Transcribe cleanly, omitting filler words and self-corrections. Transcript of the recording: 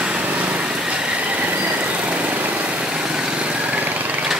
(no speech)